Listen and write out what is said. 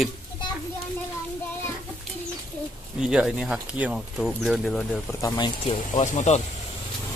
Kita beli ondel-ondel yang kecil itu. Iya, ini Haki yang waktu beli ondel-ondel pertama yang kecil. Awas motor.